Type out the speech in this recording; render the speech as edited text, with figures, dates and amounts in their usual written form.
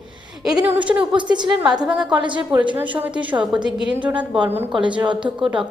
এদিন অনুষ্ঠানে উপস্থিত ছিলেন মাথাভাঙা কলেজের পরিচালনা সমিতির সভাপতি গিরীন্দ্রনাথ বর্মন, কলেজের অধ্যক্ষ ড.